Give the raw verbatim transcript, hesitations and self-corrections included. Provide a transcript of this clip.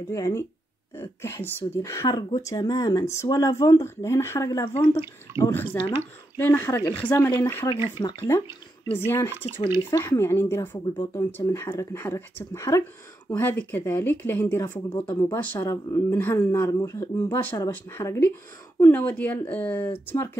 يعني كحل سودي نحرقو تماما، سوا lavande لهنا حرق lavande أو الخزامه، ولا نحرق الخزامه لهنا نحرقها في مقلة مزيان حتى تولي فحم، يعني نديرها فوق البوطون انت نحرك نحرك حتى تنحرق. وهذه كذلك لهي نديرها فوق البوطه مباشرة من هالنار مباشرة باش نحرق لي. والنوى ديال التمر.